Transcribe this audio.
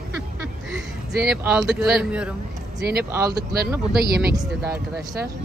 Zeynep aldıkları Göremiyorum. Zeynep aldıklarını burada yemek istedi arkadaşlar.